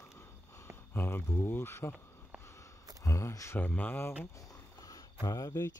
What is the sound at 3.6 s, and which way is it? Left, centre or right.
Speech, left.